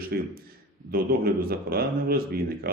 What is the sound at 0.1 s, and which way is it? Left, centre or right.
A man's voice, right.